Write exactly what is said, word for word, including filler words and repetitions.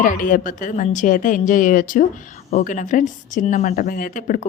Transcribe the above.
Ready అయిపోతుంది. మంచిగా అయితే ఎంజాయ్ చేయొచ్చు. ఓకేనా ఫ్రెండ్స్? చిన్న మంట మీద అయితే ఇప్పుడు.